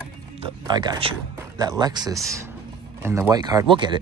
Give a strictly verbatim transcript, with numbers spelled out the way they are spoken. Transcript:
I got you. That Lexus and the white card. We'll get it.